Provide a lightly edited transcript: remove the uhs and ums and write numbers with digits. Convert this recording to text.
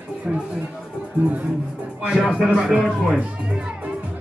Shouts to the Scourge Boys.